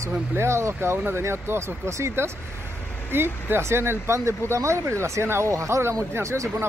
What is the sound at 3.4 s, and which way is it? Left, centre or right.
Speech, right.